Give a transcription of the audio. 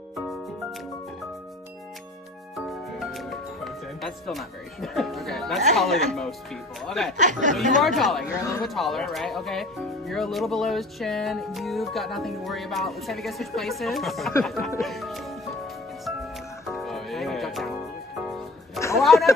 That's still not very short. Okay, that's taller than most people. Okay, so you are taller. You're a little bit taller, right? Okay. You're a little below his chin. You've got nothing to worry about. Let's have you guys switch places. Oh, yeah. Can I duck down a little bit? Oh, wow, no.